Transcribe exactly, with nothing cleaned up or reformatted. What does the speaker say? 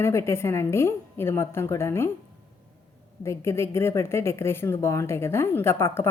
పెట్టేశానండి ఇది మొత్తం కూడాని. దగ్గర దగ్గర పెడితే డెకరేషన్కి బాగుంటాయి కదా. ఇంకా పక్క.